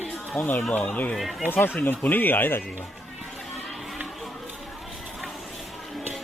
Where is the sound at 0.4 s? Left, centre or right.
Left.